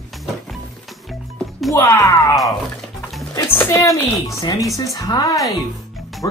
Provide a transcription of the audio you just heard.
Wow! It's Sammy! Sammy says hi. We're